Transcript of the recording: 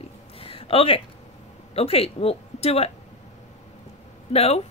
Okay. Okay, well, do it. No?